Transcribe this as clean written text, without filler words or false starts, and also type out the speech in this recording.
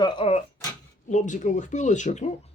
А лобзикових пилочок, ну,